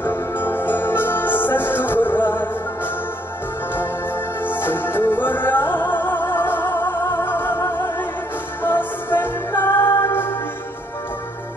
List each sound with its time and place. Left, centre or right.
0.0 s music: left
4.5 s music: left